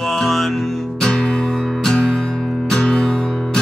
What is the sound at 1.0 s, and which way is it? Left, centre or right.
Music, centre.